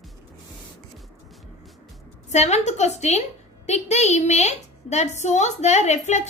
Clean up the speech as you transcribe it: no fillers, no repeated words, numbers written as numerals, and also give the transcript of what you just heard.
Seventh question, tick the image that shows the reflection.